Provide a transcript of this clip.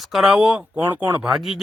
કરાવો, કોણ કોણ ભાગી.